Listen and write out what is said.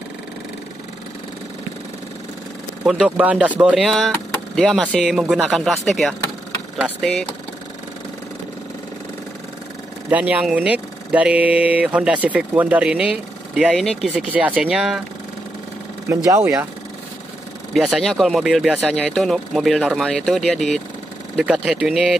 Untuk bahan dashboardnya dia masih menggunakan plastik ya, plastik. Dan yang unik dari Honda Civic Wonder ini, dia ini kisi-kisi AC-nya menjauh ya. Biasanya kalau mobil biasanya itu, mobil normal itu dia di dekat head unit.